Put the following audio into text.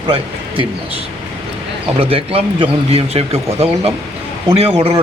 প্রায় 3 মাস। আমরা দেখলাম, যখন ডিএম সাহেবকে কথা বললাম, উনিও ঘটনা।